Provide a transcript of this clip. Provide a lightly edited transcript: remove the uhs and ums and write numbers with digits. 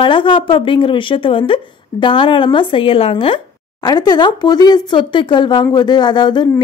வளகாப்பு அப்படிங்கிற விஷயத்த வந்து தாராளமா செய்யலாங்க. அடுத்ததான் புதிய சொத்துக்கள் வாங்குவது, அதாவது